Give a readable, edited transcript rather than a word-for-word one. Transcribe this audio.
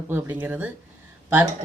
அப்படிங்கிறது பருப்பு.